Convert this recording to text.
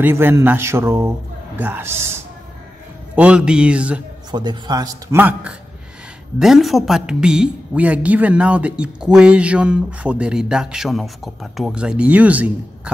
Even natural gas. All these for the first mark. Then for part B, we are given now the equation for the reduction of copper 2 oxide using.